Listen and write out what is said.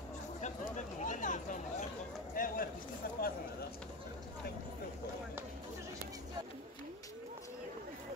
Както сме го видели, не знам. Е, почти запазена, да.